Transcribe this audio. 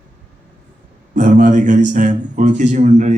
धर्माधिकारी साहेब, ओळखीची मंडळी.